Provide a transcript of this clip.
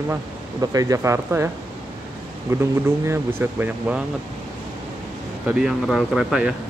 Mah udah kayak Jakarta ya. Gedung-gedungnya buset banyak banget. Tadi yang rel kereta ya.